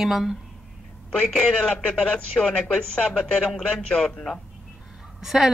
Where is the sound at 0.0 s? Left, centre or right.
Centre.